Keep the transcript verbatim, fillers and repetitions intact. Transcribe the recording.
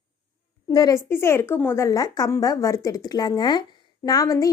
இந்த ரெசிபி செய்யறதுக்கு முதல்ல கம்பை வறுத்து எடுத்துக்கலாங்க. நான் வந்து.